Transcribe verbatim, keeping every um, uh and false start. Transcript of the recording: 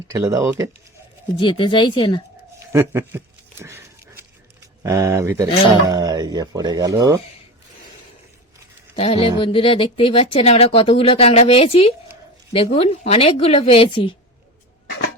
ঠেলে দাও ওকে। যেতে চাইছে না। হ্যাঁ, ভিতরে এই যে পড়ে গেল। তাহলে বন্ধুরা দেখতেই পাচ্ছেন আমরা কতগুলো কাঁকড়া পেয়েছি। দেখুন অনেকগুলো পেয়েছি।